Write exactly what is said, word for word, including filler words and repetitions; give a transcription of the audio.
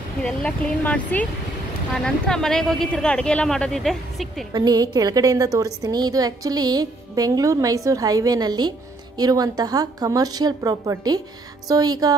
ಇದೆಲ್ಲ ಕ್ಲೀನ್ ಮಾಡಿಸಿ ಆ ನಂತರ ಮನೆಗೆ ಹೋಗಿ ತಿರ್ಗಾ ಅಡುಗೆ ಎಲ್ಲ ಮಾಡೋದಿದೆ, ಸಿಗ್ತೀನಿ. ಬನ್ನಿ ಕೆಳಗಡೆಯಿಂದ ತೋರಿಸ್ತೀನಿ. ಇದು ಆ್ಯಕ್ಚುಲಿ ಬೆಂಗಳೂರು ಮೈಸೂರು ಹೈವೇನಲ್ಲಿ ಇರುವಂತಹ commercial property. So ಈಗ.